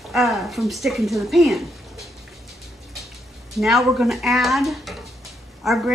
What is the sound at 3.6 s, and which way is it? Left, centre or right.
Speech, centre.